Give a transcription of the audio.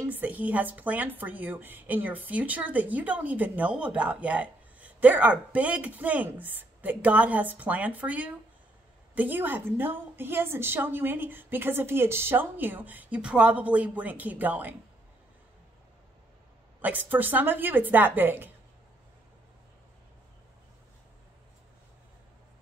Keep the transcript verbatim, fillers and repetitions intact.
That he has planned for you in your future that you don't even know about yet. There are big things that God has planned for you that you have no, he hasn't shown you any, because if he had shown you, you probably wouldn't keep going. Like for some of you, it's that big.